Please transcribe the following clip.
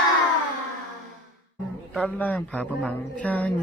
딸랑 바보 망창이.